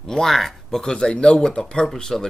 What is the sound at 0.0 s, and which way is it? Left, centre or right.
Speech, centre.